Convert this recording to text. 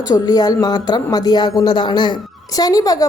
ചൊല്ലിയാൽ മാത്രം മതിയാകുന്നതാണ്. ശനി.